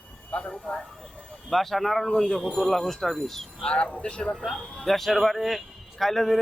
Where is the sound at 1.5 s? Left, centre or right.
Centre.